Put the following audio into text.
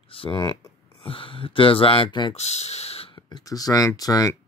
So there's Icons at the same time.